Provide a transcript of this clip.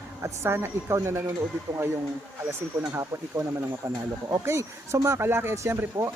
At sana ikaw na nanonood dito ngayong alas 5 ng hapon, ikaw naman ang mapanalo ko. Okay, so mga kalaki, at syempre po,